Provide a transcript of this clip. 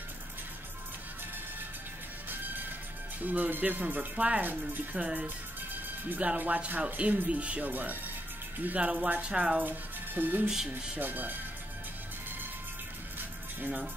It's a little different requirement because you got to watch how envy show up. You got to watch how pollution show up. You know?